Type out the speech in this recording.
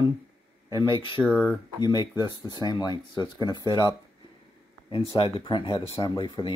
And make sure you make this the same length so it's going to fit up inside the printhead assembly for the